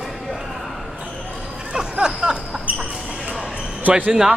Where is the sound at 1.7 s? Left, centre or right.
Centre.